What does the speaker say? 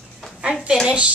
I'm finished.